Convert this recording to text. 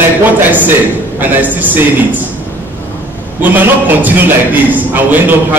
Like what I said, and I still saying it, we might not continue like this and we end up having.